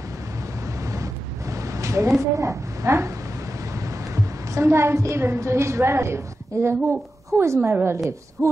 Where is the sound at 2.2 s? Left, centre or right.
Right.